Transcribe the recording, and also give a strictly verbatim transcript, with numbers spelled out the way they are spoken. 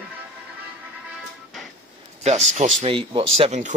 That's cost me, what, seven quid?